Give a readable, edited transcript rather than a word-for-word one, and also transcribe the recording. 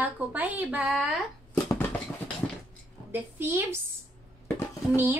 Copaiba, the Thieves Mint.